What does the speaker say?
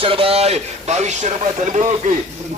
रुपये, 2200 रुपये धनमुख.